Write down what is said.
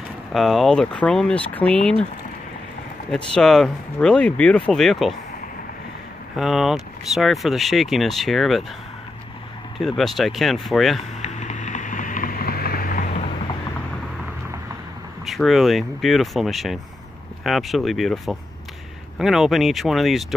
All the chrome is clean. It's a really beautiful vehicle. Sorry for the shakiness here, but do the best I can for you. Truly beautiful machine. Absolutely beautiful. I'm going to open each one of these doors.